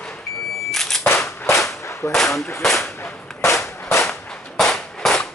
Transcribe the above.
Go ahead, Andres.